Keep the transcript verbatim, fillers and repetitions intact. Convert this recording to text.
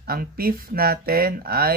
Ang fifth natin ay